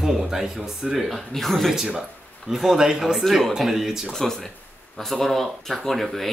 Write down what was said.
本を代表する YouTuber。日本を代表するコメディ YouTuber。そうですね。まあ、そこの脚本力、演